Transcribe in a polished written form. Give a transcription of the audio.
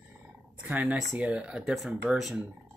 It's kind of nice to get a different version.